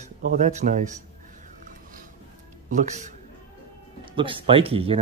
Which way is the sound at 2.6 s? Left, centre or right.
Right.